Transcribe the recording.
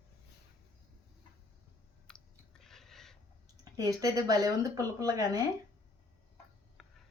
Taste అయితే భలే ఉంది, పుల్ల పుల్లగానే.